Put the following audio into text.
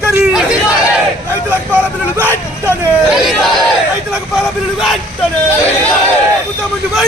రైతులకు పాల బిల్లులు వెంటనే, రైతులకు పాల బిల్లులు వెంటనే, ప్రభుత్వం.